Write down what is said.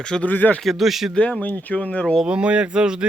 Так що, друзяшки, дощ іде, ми нічого не робимо, як завжди.